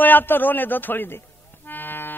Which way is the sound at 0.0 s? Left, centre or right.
Left.